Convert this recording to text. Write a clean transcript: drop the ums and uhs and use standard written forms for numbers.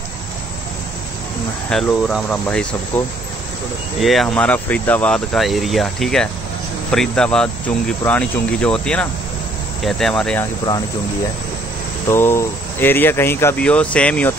Hello Ram Ram भाई सबको। ये हमारा फरीदाबाद का एरिया, ठीक है। फरीदाबाद चुंगी, पुरानी चुंगी जो होती है ना, कहते हैं हमारे यहाँ की पुरानी चुंगी है। तो एरिया कहीं का भी हो सेम ही होता।